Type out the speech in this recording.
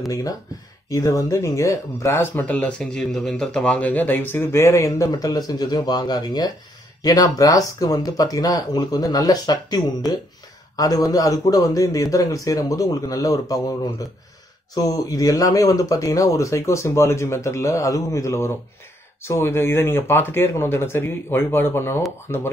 இருந்தீங்கன்னா இதை வந்து நீங்கள் பிராஸ் மெட்டலில் செஞ்சு இந்த யந்திரத்தை வாங்குங்க. தயவுசெய்து வேற எந்த மெட்டலில் செஞ்சதையும் வாங்காதீங்க. ஏன்னா பிராஸ்க்கு வந்து பார்த்தீங்கன்னா உங்களுக்கு வந்து நல்ல சக்தி உண்டு. அது வந்து அது கூட வந்து இந்த எந்திரங்கள் சேரும்போது உங்களுக்கு நல்ல ஒரு பவர் உண்டு. ஸோ இது எல்லாமே வந்து பார்த்தீங்கன்னா ஒரு சைக்கோ சிம்பாலஜி மெத்தடில் அதுவும் இதில் வரும். ஸோ இதை நீங்கள் பார்த்துட்டே இருக்கணும், தினசரி வழிபாடு பண்ணணும் அந்த முறை.